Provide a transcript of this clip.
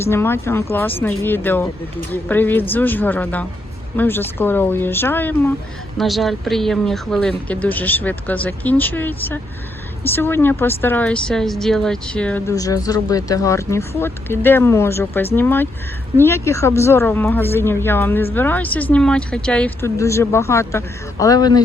Знімати вам класне відео. Привіт з Ужгорода. Ми вже скоро уїжджаємо. На жаль, приємні хвилинки дуже швидко закінчуються. І сьогодні я постараюся зробити, дуже зробити гарні фотки, де можу познімати. Ніяких обзорів магазинів я вам не збираюся знімати, хоча їх тут дуже багато, але вони.